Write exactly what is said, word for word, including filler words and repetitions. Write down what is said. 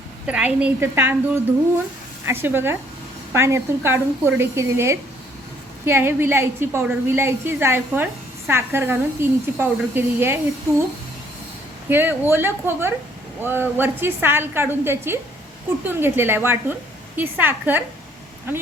तर आईने इथं तांदूळ धुवून असे बघा पाण्यातून काढून कोरडे केलेले आहेत. हे आहे विलायची पावडर, विलायची, जायफळ, साखर घालून तिन्हीची पावडर केलेली आहे. हे तूप, हे ओलं खोबर वरची साल काढून त्याची कुटून घेतलेलं आहे वाटून, ही साखर. आणि.